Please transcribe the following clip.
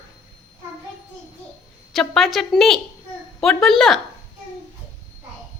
चप्पा चटणी. पोट भरलं.